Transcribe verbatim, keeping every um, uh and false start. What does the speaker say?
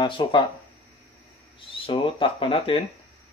Suka. So, takpan natin.